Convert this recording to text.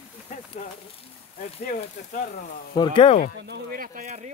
El tío, este zorro. ¿Por qué? Cuando hubiera hasta allá arriba.